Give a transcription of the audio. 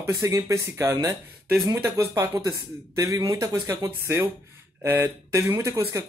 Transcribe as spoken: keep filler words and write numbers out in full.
P C Game P S Card, né? Teve muita coisa para acontecer, teve muita coisa que aconteceu, é, teve muita coisa que